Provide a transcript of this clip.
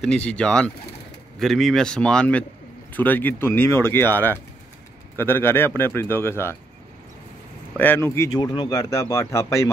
इतनी सी जान गर्मी में, आसमान में, सूरज की धुन्नी में उड़ के आ रहा है। कदर करे अपने परिंदों के साथ। ਇਹਨੂੰ ਕੀ ਝੂਠ ਨੂੰ ਕਰਦਾ ਬਾਹਰ ਠਾਪਾ ਹੀ।